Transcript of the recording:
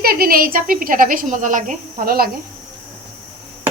শীতের দিনে এই চাপড়ি পিঠাটা বেশি মজা লাগে, ভালো লাগে।